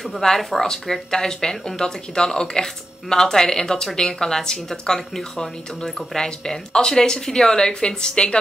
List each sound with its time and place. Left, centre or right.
0.0 s speech: centre